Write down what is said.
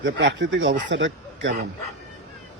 যে প্রাকৃতিক অবস্থাটা কেমন।